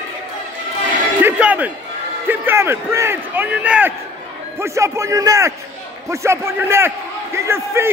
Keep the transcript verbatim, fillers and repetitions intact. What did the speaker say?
Keep coming. Keep coming. Bridge on your neck. Push up on your neck. Push up on your neck. Get your feet.